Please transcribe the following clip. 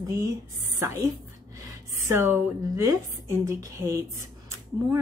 The Scythe. So this indicates more